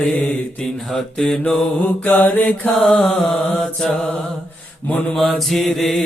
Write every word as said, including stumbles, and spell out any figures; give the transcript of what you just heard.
তিন হাত নৌকার খাঁচা, মন মাঝি রে।